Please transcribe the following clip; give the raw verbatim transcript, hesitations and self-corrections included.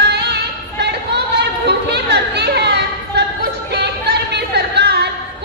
सड़कों पर भूखे मरती है, सब कुछ देखकर भी सरकार।